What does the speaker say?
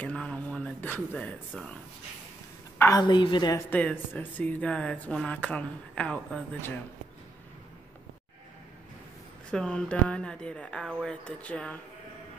And I don't want to do that, so I leave it as this and see you guys when I come out of the gym. So I'm done. I did an hour at the gym.